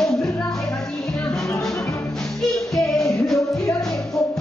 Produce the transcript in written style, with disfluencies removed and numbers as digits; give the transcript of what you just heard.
Gorra de gallina. ¿Y qué es lo que hay que